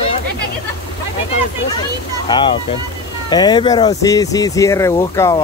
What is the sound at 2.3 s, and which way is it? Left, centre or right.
Speech, centre.